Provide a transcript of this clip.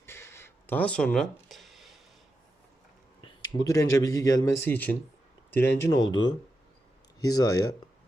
Daha sonra bu dirence bilgi gelmesi için direncin olduğu hizaya.